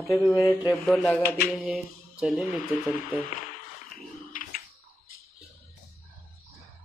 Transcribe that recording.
पे भी मैंने ट्रैप डोर लगा दिए हैं। चलिए नीचे चलते हैं।